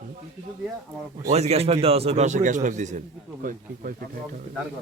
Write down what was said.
কিছু দিয়ে আমার ওই গ্যাস পাইপ দেওয়া আছে, ওই পাশে গ্যাস পাইপ দিয়েছেন। কয় ফিট হাইট হবে?